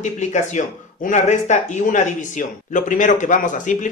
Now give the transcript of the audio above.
Multiplicación, una resta y una división. Lo primero que vamos a simplificar.